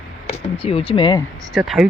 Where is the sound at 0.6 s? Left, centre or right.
Left.